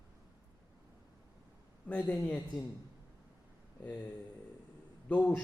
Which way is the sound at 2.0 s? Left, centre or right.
Centre.